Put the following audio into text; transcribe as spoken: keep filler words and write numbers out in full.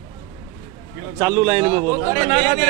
चालू लाइन में बोलो।